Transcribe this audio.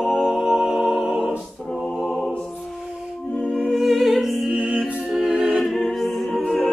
Nostros. Ipse.